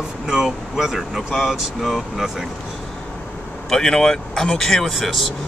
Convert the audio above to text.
No weather, no clouds, no nothing. But you know what? I'm okay with this.